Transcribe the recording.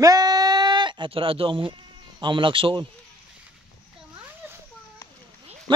Me! Ato ra ado ang malagsoon.